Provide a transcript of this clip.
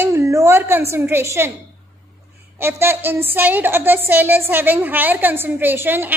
Lower concentration. If the inside of the cell is having higher concentration